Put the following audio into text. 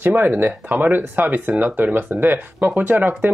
マイルね、貯まるサービスになっておりますんで、こちら楽天。